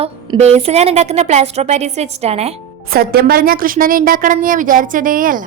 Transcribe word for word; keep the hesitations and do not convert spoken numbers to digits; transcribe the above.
Base ഞാൻ ഉണ്ടാക്കുന്ന plaster of Paris വെച്ചിട്ടാണേ. സത്യം പറഞ്ഞാൽ കൃഷ്ണനെ ഉണ്ടാക്കണം എന്ന് ഞാൻ വിചാരിച്ചതേ അല്ല.